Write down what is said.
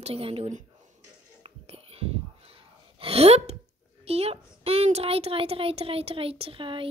Te gaan doen. Oké. Hup. Ja. En draai, draai, draai, draai, draai, draai.